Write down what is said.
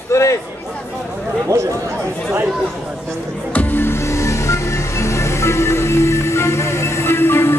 Može? Ajde.